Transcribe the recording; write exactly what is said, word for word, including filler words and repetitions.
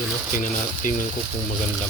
No? Tingnan, na, tingnan ko kung maganda.